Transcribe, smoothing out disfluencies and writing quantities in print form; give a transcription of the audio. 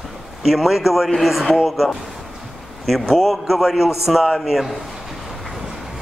И мы говорили с Богом, и Бог говорил с нами.